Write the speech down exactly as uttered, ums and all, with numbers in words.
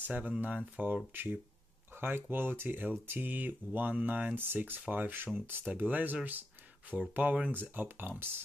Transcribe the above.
seven nine four chip, high quality L T one nine six five shunt stabilizers for powering the op-amps.